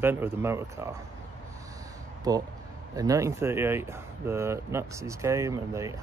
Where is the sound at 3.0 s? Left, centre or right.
Centre.